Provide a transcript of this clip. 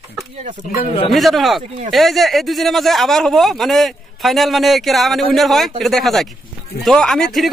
মিজানুর হক। এই যে এই দুজনের মাঝে আবার হবো মানে ফাইনাল, মানে কেরা মানে উইনার হয় এটা দেখা যাক। তো আমি থ্রি।